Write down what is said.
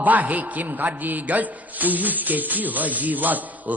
Hekim Karagöz, uyuz keçi Hacivat.